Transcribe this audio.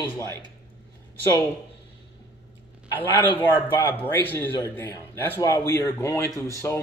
Like. So a lot of our vibrations are down. That's why we are going through so